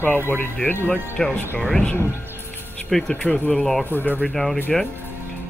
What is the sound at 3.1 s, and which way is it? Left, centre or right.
Speech, left.